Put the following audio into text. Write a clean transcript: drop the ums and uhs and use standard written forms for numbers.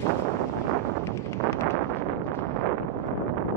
(no speech)